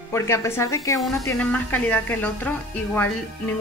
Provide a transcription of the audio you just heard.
Porque a pesar de que uno tiene más calidad que el otro, igual